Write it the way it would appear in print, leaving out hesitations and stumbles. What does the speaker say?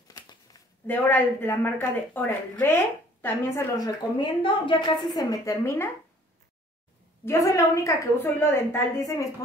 De la marca de Oral-B. También se los recomiendo. Ya casi se me termina. Yo soy la única que uso hilo dental, dice mi esposo.